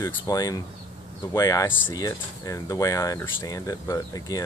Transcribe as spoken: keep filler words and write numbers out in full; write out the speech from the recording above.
To explain the way I see it and the way I understand it, but again,